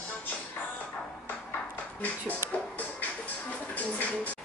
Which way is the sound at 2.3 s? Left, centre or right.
Right.